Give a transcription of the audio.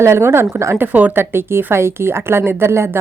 కూడా అనుకున్నా. అంటే 4:30కి 5కి అట్లా నిద్రలేద్దాం.